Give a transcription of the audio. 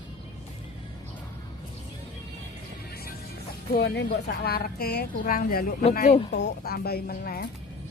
Segone mbok sak wareke kurang njaluk meneh entuk tambahi meneh.